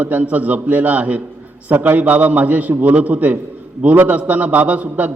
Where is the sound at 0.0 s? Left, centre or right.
Right.